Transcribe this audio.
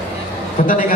Pertandingan.